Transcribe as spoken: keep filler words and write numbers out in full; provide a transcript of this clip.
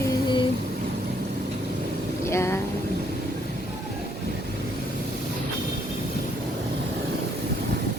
Yan.